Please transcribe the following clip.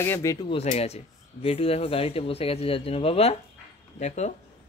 আগে বেটু বসে গেছে, বেটু দেখো গাড়িতে বসে গেছে, যার জন্য বাবা দেখো।